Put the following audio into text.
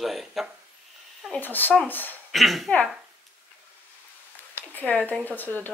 Ja. Interessant. Ja. Ik denk dat we er